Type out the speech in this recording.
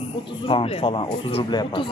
Pound falan, 30 ruble yapar.